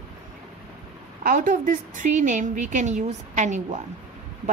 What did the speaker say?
Out of these three names, we can use any one.